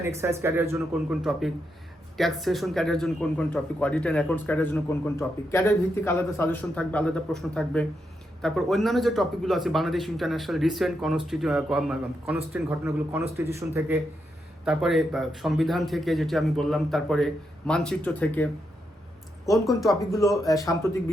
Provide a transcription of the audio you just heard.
Excise ক্যাডারের জন্য কোন কোন টপিক, ট্যাক্সেশন ক্যাডারের জন্য কোন কোন topic, audit and accounts ক্যাডারের জন্য কোন কোন টপিক, ক্যাডার ভিত্তিক আলাদা সাজেশন থাকবে, আলাদা প্রশ্ন থাকবে। তারপর অন্যান্য যে টপিকগুলো আছে, বাংলাদেশ international recent constant ঘটনাগুলো কনস্টিটিউশন থেকে, তারপরে সংবিধান থেকে যেটি আমি বললাম, তারপরে মানচিত্র থেকে কোন কোন টপিকগুলো সাম্প্রতিক।